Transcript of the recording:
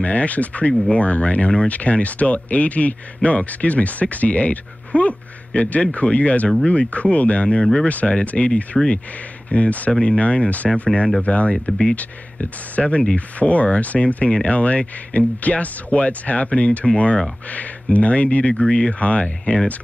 And actually, it's pretty warm right now in Orange County. Still 80, no, excuse me, 68. Whew, it did cool. You guys are really cool down there in Riverside. It's 83. And it's 79 in the San Fernando Valley at the beach. It's 74. Same thing in LA. And guess what's happening tomorrow? 90-degree high. And it's